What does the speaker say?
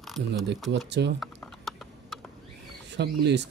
তোমরা দেখতে পাচ্ছ সবগুলো।